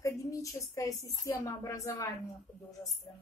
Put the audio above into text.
Академическая система образования художественного.